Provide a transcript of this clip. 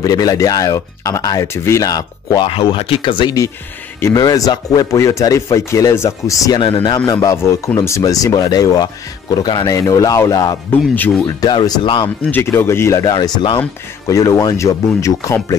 Kupitia Millard Ayo ama Ayo TV, na kwa uhakika zaidi imeweza kuwepo hiyo taarifa ikieleza kuhusiana na namna ambavyo wekundu wa Msimbazi Simba wanadaiwa kutokana na eneo lao la Bunju, Dar es Salaam, nje kidogo ya jiji la Dar es Salaam, kwenye ule uwanja wa Bunju Complex.